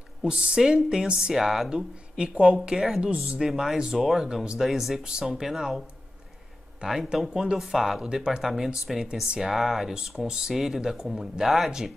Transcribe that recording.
O sentenciado e qualquer dos demais órgãos da execução penal. Tá? Então, quando eu falo departamentos penitenciários, conselho da comunidade,